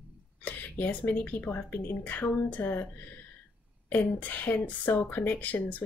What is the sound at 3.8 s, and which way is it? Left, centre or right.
Speech, left.